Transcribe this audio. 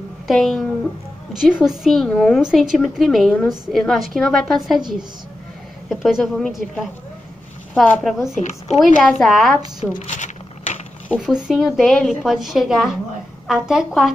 Tem de focinho 1,5 cm. Eu acho que não vai passar disso. Depois eu vou medir pra falar pra vocês. O Lhasa Apso, o focinho dele pode chegar até 4